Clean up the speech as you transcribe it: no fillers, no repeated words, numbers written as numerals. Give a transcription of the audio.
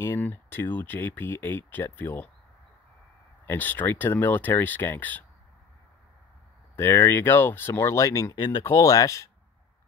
Into JP8 jet fuel. And straight to the military skanks. There you go. Some more lightning in the coal ash.